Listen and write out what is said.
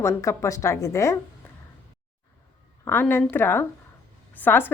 1 ಕಪ್ಪಷ್ಟಾಗಿದೆ. ಆ ನಂತರ ಸಾಸಿವೆ.